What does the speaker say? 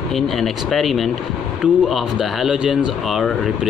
In an experiment, two of the halogens are